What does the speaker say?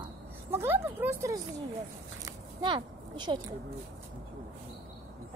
Могла бы просто разрезать. На, еще тебе.